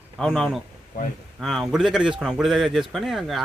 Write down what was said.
అవునవును, గుడి దగ్గర చేసుకున్నాం. గుడి దగ్గర చేసుకొని.